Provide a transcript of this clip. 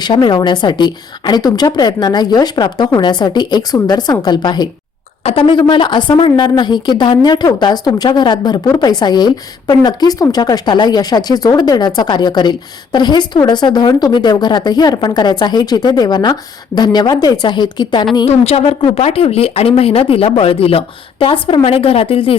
दिशा मिळवण्यासाठी आणि तुमच्या प्रयत्नांना यश प्राप्त होण्यासाठी एक सुंदर संकल्प आहे. आता मी तुम्हाला असं म्हणणार नाही की धान्य ठेवताच तुमच्या घरात भरपूर पैसा येईल, पण नक्कीच तुमच्या कष्टाला यशाची जोड देण्याचं कार्य करेल. तर हेच थोडंसं धन तुम्ही देवघरातही अर्पण करायचं आहे, जिथे देवांना धन्यवाद द्यायचे आहेत की त्यांनी तुमच्यावर कृपा ठेवली आणि मेहनतीला बळ दिलं. त्याचप्रमाणे घरातील